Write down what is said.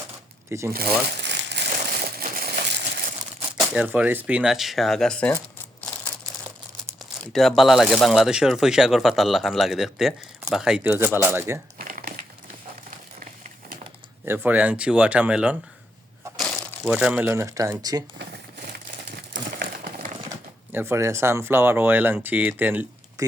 Kitchen towel. এরপরে spinach শাক আছে, এটা ভালা লাগে, বাংলাদেশর পুঁইশাকর পাতার লাখান লাগে দেখতে, বা খাইতেও যে ভালা লাগে। এরপরে আনছি ওয়াটারমেলন, ওয়াটারমেলন একটা আনছি। এরপরে সানফ্লাওয়ার অয়েল আনছি 3।